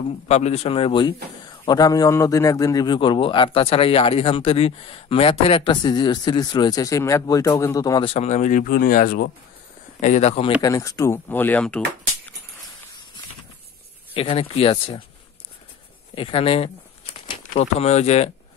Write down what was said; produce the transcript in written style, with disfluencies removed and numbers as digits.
পাবলিকেশনের বই, ওটা আমি অন্যদিন একদিন রিভিউ করব। আর তাছাড়া এই আরিহান্তেরই ম্যাথের একটা সিরিজ রয়েছে, সেই ম্যাথ বইটাও কিন্তু তোমাদের সামনে আমি রিভিউ নিয়ে আসবো। এই যে দেখো মেকানিক্স 2 ভলিউম 2, এখানে কি আছে? এখানে প্রথমে ওই যে